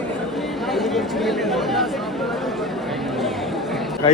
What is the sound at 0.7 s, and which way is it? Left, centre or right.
Speech, centre.